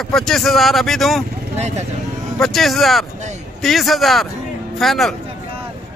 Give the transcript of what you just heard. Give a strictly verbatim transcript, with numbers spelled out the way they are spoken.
पच्चीस हजार अभी दूं? नहीं चाचा। पच्चीस हजार, तीस हजार फाइनल।